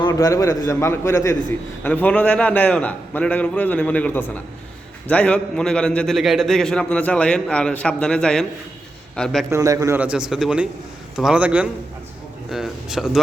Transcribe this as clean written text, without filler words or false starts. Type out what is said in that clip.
আমার ড্রাইভার করে দিয়েছি, মানে করে দিয়ে দিছি, মানে ফোনও দেয় না, নেয়ও না, মানে এটা কোনো প্রয়োজনই মনে করতেছে না। যাই হোক, মনে করেন যে তাহলে গাড়িটা দেখে শুনে আপনারা চালাইেন আর সাবধানে যাইয়েন। আর ব্যাক প্যানেলটা এখনই ওরা চেঞ্জ করে দিবনি। তো ভালো থাকবেন, দোয়া।